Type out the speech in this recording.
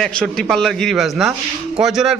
61 পাল্লার গিরিবাজ না? কয় জোড়ার?